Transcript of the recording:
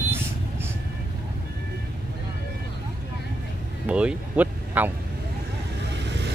Bưởi, quýt, hồng.